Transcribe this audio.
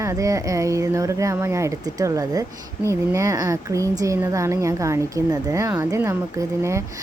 അത് 200 ഗ്രാമാണ് ഞാൻ എടുത്തിട്ടുള്ളത്. ഇനി ഇതിനെ ക്ലീൻ ചെയ്യുന്നതാണ് ഞാൻ കാണിക്കുന്നത്. ആദ്യം നമുക്കിതിനെ